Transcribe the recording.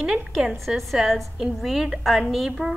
Cancer cells invade a neighbor.